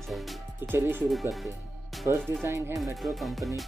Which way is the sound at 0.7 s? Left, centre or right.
Right.